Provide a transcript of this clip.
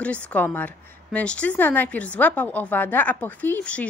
Ugryzł komar. Mężczyzna najpierw złapał owada, a po chwili przyjrzenia.